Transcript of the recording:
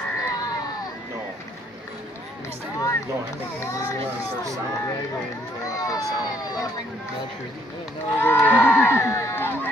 No. No, I think it's first sound. First sound. Now we go to.